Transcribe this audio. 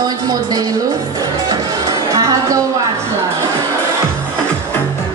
De modelos. Arrasou, Átila.